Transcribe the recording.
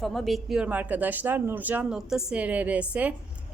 Bekliyorum arkadaşlar. Nurcan.srbs.